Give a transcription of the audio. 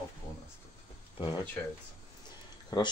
У нас тут Так. Получается. Хорошо.